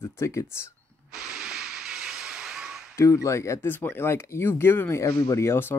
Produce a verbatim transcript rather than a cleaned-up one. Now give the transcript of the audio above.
The tickets. Dude, like, at this point, like, you've given me everybody else